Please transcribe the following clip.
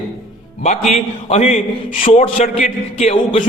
બાકી અહીં short circuit કે એવું કશું.